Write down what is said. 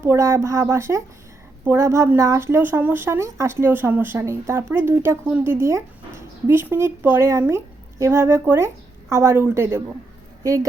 পোড়া ভাব আসে। পোড়া ভাব না আসলেও সমস্যা নেই, আসলেও সমস্যা নেই। তারপরে দুইটা খুন্তি দিয়ে 20 মিনিট পরে আমি এভাবে করে আবার উল্টে দেব। এর।